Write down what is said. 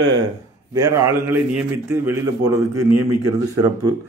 வேறு ஆளுங்களை நியமித்து வெளியில் போகிறதுக்கு நியமிக்கிறது சிறப்பு.